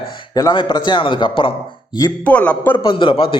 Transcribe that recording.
எல்லாமே பிரச்சனை ஆனதுக்கப்புறம் இப்போ லப்பர் பந்தில் பார்த்தீங்கன்னா.